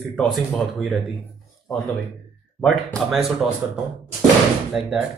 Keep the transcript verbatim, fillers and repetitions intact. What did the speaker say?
Tossing बहुत हुई रहती on the way, but अब मैं इसको टॉस करता हूँ लाइक that.